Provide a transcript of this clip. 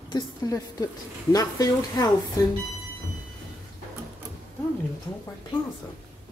This is the lift at Nuffield Health in Broadway Plaza.